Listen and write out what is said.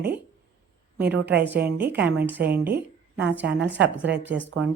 మీరు ట్రై చేయండి, కామెంట్స్ చేయండి, నా ఛానల్ సబ్స్క్రైబ్ చేసుకోండి.